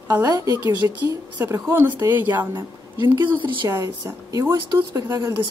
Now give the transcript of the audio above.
Але, як і в житті, все приховане стає явним. Жінки зустрічаються. І ось тут спектакль.